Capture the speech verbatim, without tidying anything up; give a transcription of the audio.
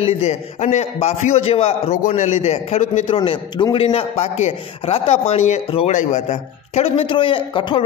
લીધે અને બાફીઓ જેવા રોગોને લીધે ખેડૂત મિત્રોને ડુંગળીના પાકે રાતા પાણીએ રોવડાવ્યા હતા. ખેડૂત મિત્રોએ કઠોળ.